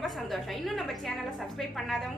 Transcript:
சந்தோஷம். இன்னும் நம்ம சேனலை சப்ஸ்கிரைப் பண்ணாதவங்க